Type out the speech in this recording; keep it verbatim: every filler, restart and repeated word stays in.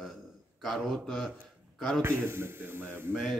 կարոտը, կարոտի հետ մեկտեղ նաև մեր։